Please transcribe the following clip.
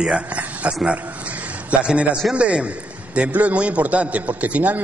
Aznar. La generación de empleo es muy importante porque finalmente